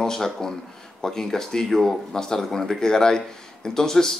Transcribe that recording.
Con Joaquín Castillo, más tarde con Enrique Garay. Entonces,